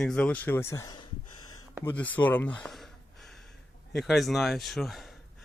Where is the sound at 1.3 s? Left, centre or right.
Left.